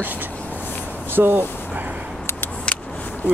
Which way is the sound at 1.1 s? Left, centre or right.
Right.